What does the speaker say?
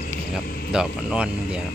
นี่ครับ ดอกอ่อนๆ เดียวครับ